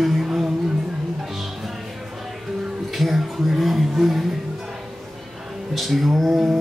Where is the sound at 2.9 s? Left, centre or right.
Centre.